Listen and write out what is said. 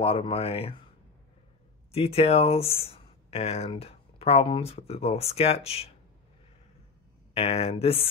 A lot of my details and problems with the little sketch. And this